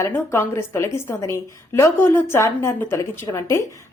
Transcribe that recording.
కాంగ్రెస్ తొలగిస్తోందని, లోగోలో చార్మినార్ను తొలగించడం అంటే